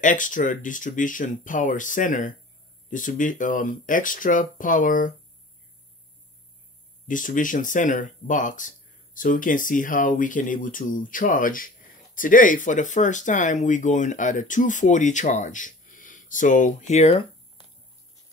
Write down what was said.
Extra distribution power center, extra power distribution center box, so we can see how we can able to charge. Today, for the first time, we going at a 240 charge. So here.